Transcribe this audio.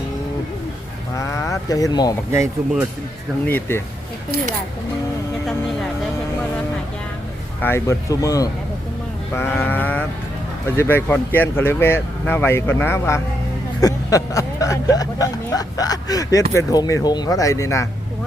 ป๊าด เจ้าเฮ็ดหม้อบักใหญ่ซุมื้อทางนี้ติ เฮ็ดคือนี่ล่ะซุมื้อ เฮ็ดตามนี่ล่ะ ได้เฮ็ดมื้อละห้าอย่าง ขายเบิดซุมื้อ ขายเบิดซุมื้อ ป๊าด ว่าสิไปขอนแก่นก็เลยแวะนาไวก่อนนะวะ บ่ได้แม่ เฮ็ดเป็นถุงนี่ถุงเท่าไหร่นี่นะ ถุงล